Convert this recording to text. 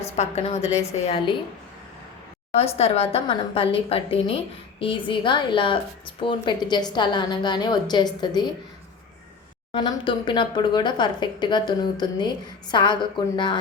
పక్కన వదిలేసేయాలి. అవర్స్ తర్వాత మనం పల్లీ పట్టీని ఈజీగా ఇలా స్పూన్ పెట్టి జస్ట్ అలా అనగానే వచ్చేస్తుంది. మనం తుంపినప్పుడు కూడా పర్ఫెక్ట్గా తునుగుతుంది, సాగకుండా.